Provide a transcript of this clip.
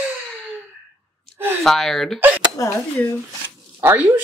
Fired. Love you. Are you